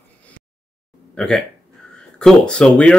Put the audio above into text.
Okay, cool. So we are